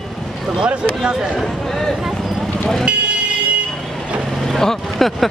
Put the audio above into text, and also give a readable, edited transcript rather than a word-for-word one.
तो घर से यहाँ से।